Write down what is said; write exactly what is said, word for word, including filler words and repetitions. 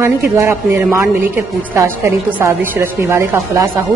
थाने के द्वारा अपने रिमांड में लेकर पूछताछ करें तो साजिश रचने वाले का खुलासा हो।